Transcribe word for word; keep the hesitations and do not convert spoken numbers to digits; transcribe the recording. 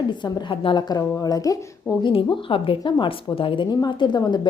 December ಹದಿನಾಲ್ಕರ ಒಳಗೆ ಹೋಗಿ ನೀವು ಅಪ್ಡೇಟ್ನ ಮಾಡಿಸ್ಬೋದಾಗಿದೆ. ನಿಮ್ಮ ಹತ್ತಿರದ ಒಂದು.